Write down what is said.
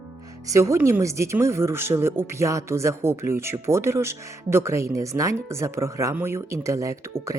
Сьогодні ми з дітьми вирушили у п'яту захоплюючу подорож до країни знань за програмою «Інтелект України».